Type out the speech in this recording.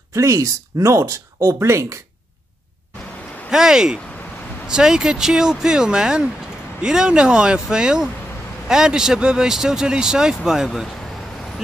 Please nod or blink. Hey, take a chill pill, man. You don't know how I feel. Addis Ababa is totally safe, baby.